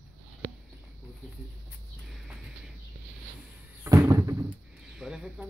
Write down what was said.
Porque si parece.